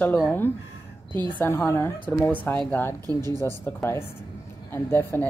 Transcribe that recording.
Shalom, peace and honor to the Most High God, King Jesus the Christ, and definitely.